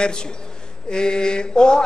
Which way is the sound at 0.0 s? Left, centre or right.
Left.